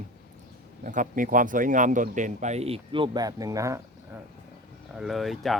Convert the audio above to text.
นะครับ มีความสวยงามโดดเด่นไปอีกรูปแบบหนึ่งนะฮะ เลยจาก